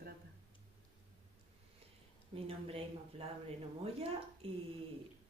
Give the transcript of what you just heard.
Trata. Mi nombre es Inmaculada Moreno Moya y